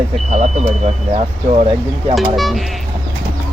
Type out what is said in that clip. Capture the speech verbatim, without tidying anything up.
খালা তো বাড়ি আসলে আজকে ওর একদিন কি আমার একদিন।